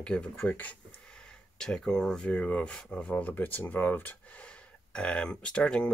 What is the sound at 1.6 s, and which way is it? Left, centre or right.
Speech, centre.